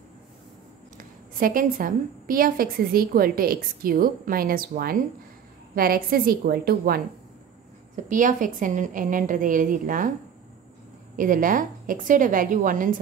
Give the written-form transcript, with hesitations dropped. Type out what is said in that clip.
Second sum, p of x is equal to x cube minus 1 where x is equal to 1. So p of x என்னன்றதை எழுதிடலாம். இதில் எக்ஸோட value 1ன்னு.